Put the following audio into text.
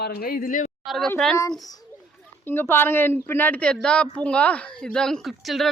பாருங்க, இதுலேயே பாருங்க ஃப்ரெண்ட்ஸ். இங்கே பாருங்க, எனக்கு பின்னாடி தெரியுதா பூங்கா? இதுதான் சில்ட்ரன்.